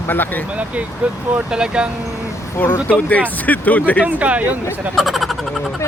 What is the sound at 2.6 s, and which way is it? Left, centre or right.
Speech, left.